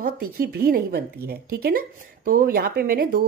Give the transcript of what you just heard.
बहुत तीखी भी नहीं बनती है, ठीक है ना। तो यहाँ पे मैंने 2